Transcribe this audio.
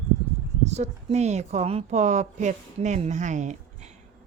ชุดนี้ของพ่อเพชรเน้นให้